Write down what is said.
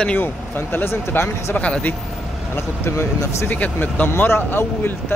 تاني يوم، فانت لازم تبقى عامل حسابك على دي. أنا كنت نفسيتي كانت متدمره أول.